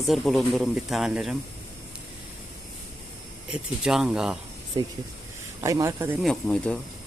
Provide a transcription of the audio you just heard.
Hazır bulundurun bir tanelerim. Eti Canga 8. Ay marka demi yok muydu?